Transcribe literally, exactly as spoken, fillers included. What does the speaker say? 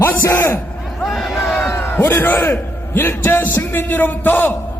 만세! 우리를 일제 식민지로부터.